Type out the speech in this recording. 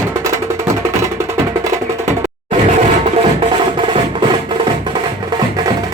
(no speech)